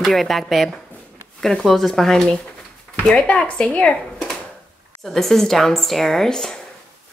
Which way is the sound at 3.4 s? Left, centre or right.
Left.